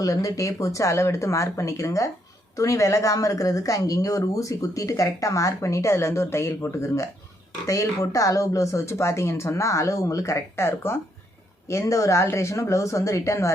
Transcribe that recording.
இருந்து டேப் வச்சு அளவு எடுத்து மார்க் பண்ணிக்கிறோங்க. துணி விலகாமல் இருக்கிறதுக்கு அங்கங்கே ஒரு ஊசி குத்திட்டு கரெக்டாக மார்க் பண்ணிவிட்டு அதில் வந்து ஒரு தையல் போட்டுக்கிறோங்க. தையல் போட்டு அளவு ப்ளவுஸை வச்சு பார்த்தீங்கன்னு சொன்னால் அளவு உங்களுக்கு கரெக்டாக இருக்கும். எந்த ஒரு ஆல்ட்ரேஷனும் ப்ளவுஸ் வந்து ரிட்டன்.